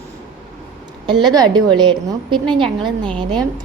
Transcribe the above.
എല്ലതും അടിപൊളിയായിരുന്നു. പിന്നെ ഞങ്ങൾ നേരെ